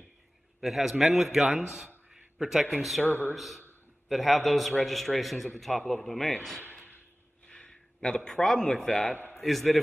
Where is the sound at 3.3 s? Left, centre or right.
Centre.